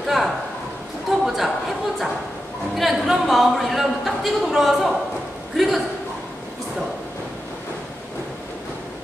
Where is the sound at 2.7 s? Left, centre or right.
Centre.